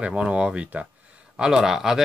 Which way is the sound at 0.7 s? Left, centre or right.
Right.